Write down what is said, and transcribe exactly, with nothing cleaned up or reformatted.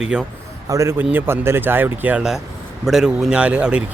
ഇരിക്കും. അവിടെ ഒരു കുഞ്ഞ് പന്തൽ ചായ കുടിക്കാനുള്ള, ഇവിടെ ഒരു ഊഞ്ഞാൽ, അവിടെ ഇരിക്കും.